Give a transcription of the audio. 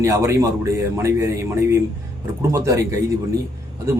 அவரையும் அவருடைய மனைவியையும் அவர் குடும்பத்தாரையும் கைது பண்ணி அது.